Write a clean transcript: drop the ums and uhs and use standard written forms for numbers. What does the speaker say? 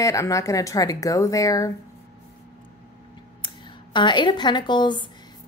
I'm not going to try to go there. Eight of Pentacles.